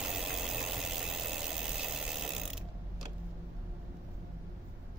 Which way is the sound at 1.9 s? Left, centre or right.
Centre.